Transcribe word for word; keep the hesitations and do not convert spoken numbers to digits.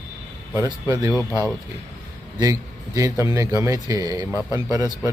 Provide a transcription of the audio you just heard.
પરસ્પર દેવો ભાવથી. જે જે તમને ગમે છે એમાં પણ પરસ્પર.